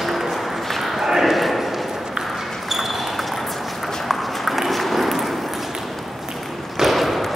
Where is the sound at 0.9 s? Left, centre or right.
Centre.